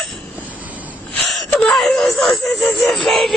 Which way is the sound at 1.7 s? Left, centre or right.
Centre.